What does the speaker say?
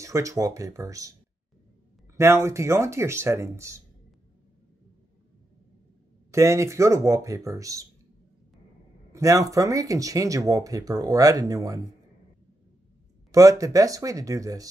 Switch wallpapers. Now, if you go into your settings, then if you go to wallpapers, now from here you can change your wallpaper or add a new one. But the best way to do this